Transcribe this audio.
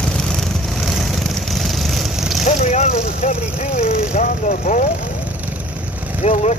Henry Arnold, the 72, is on the bowl. He'll look.